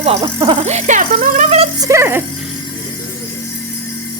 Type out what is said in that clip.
বাবা, এত নোংরা বেরোচ্ছে।